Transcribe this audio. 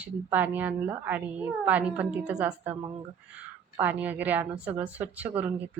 पाणी आणलं आणि पाणी पण तिथंच असतं. मग पाणी वगैरे आणून सगळं स्वच्छ करून घेतलं.